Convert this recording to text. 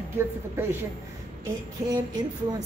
Give to the patient, it can influence.